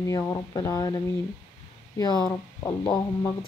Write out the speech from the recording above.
يا رب العالمين. يا رب اللهم اقض.